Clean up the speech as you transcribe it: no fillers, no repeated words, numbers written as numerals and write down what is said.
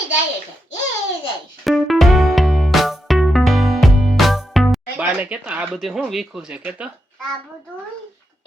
જાય છે, એ જાય. બાને કેતો આ બધું શું વીખું છે કેતો. આ બધું.